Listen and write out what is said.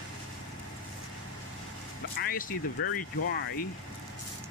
The ice is very dry.